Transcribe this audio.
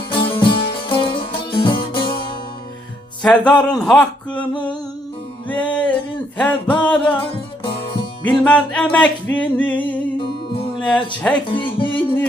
Sezar'ın hakkını verin Sezar'a, bilmez emeklinin ne çektiğini.